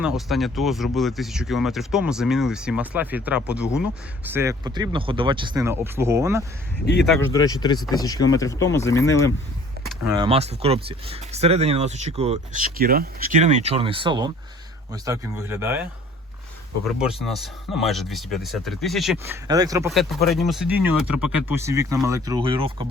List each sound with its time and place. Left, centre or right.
0.0 s speech: centre
7.0 s speech: centre
10.2 s speech: centre
21.1 s speech: left
21.4 s speech: centre